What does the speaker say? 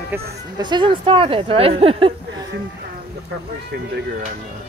Because the season started, right? The peppers seem bigger on the.